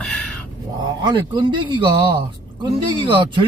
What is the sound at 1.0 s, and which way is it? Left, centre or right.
Speech, right.